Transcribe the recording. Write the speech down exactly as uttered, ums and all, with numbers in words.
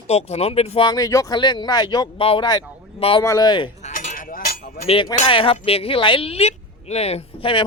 ตกถนนเป็นฟองนี่ยกคันเร่งได้ยกเบาได้เบามาเลย เบรกไม่ได้ครับ เบรกที่ไหลลิดเลยใช่ไหม?